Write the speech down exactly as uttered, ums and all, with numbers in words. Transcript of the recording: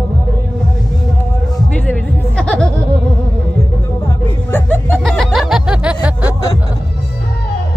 फिर से फिर से।